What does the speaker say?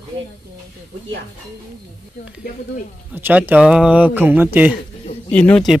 Cha cho không nó chị inu chị.